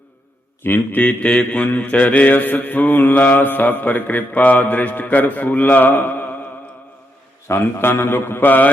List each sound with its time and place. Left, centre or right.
0.6 s mantra: left
7.4 s a man's voice: left